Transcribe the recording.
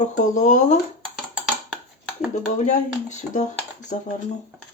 Прохолола і додаємо сюди заварну.